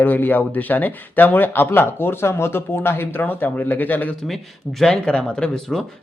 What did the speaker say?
होईल या उद्देशाने. त्यामुळे आपला कोर्स हा महत्त्वपूर्ण आहे मित्रांनो, त्यामुळे लगेचच्या लगेच तुम्ही जॉईन करा मात्र विसरू.